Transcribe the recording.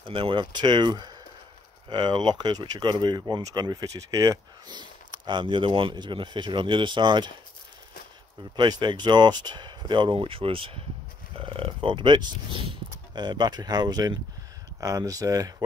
And then we have two lockers, which are going to be, one's going to be fitted here and the other one is going to fit it on the other side. We replaced the exhaust for the old one, which was fallen to bits, battery housing, and as